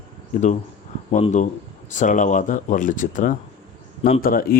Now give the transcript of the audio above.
ಇದು ಒಂದು ಸರಳವಾದ ವರ್ಲಿ ಚಿತ್ರ. ನಂತರ ಈ.